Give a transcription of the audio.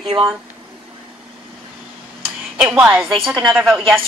Elon? It was. They took another vote yesterday.